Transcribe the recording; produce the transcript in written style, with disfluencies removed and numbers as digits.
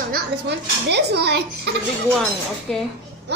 Not this one. This one. The big one, okay.